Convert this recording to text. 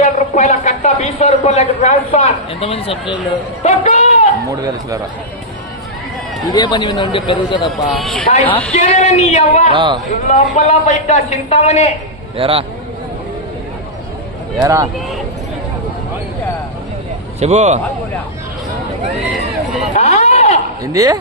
రూపాయల కట్ట 20 రూపాయల ట్రాన్స్ఫర్. ఎంతమంది సబ్స్క్రైబర్లు? 3000 చిల్లర. ఇదే పని మీద ఉంటే పెరుగుతుందప్పా. నీ యవ్వ. లోపల బయట చింతామణి. ఏరా ఏరా చెప్పు. ఏంది?